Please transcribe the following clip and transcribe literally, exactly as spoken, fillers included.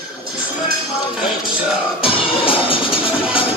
(no speech)